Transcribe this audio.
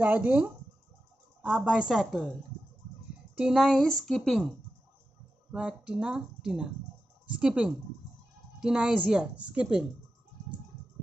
Riding a bicycle. Tina is skipping. Where Tina? Tina. Skipping. Tina is here, skipping.